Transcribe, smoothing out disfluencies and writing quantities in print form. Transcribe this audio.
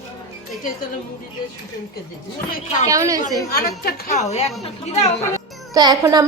কেমন হয়েছে? আরেকটা খাও, একটা। তো এখন।